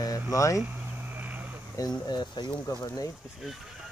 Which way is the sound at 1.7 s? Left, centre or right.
Left.